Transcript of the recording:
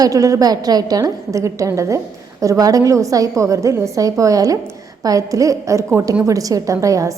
ആയിട്ടുള്ളൊരു ബാറ്ററായിട്ടാണ് ഇത് കിട്ടേണ്ടത്. ഒരുപാടെങ്കിലും ലൂസായി പോകരുത്. ലൂസായി പോയാൽ പഴത്തിൽ ഒരു കോട്ടിങ് പിടിച്ച് കിട്ടാൻ പ്രയാസം.